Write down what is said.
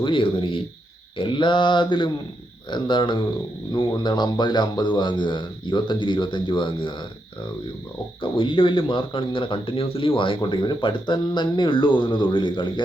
ജോലിയായിരുന്നു എനിക്ക്. എല്ലാത്തിലും എന്താണ് 50-ൽ 50 വാങ്ങുക, 25-ൽ 25 വാങ്ങുക, ഒക്കെ വലിയ വലിയ മാർക്കാണ് ഇങ്ങനെ കണ്ടിന്യൂസ്ലി വാങ്ങിക്കൊണ്ടിരിക്കുന്നത്. പിന്നെ പഠിത്തം തന്നെ ഉള്ളൂ തോന്നുന്നു തൊഴിൽ, കളിക്കാൻ.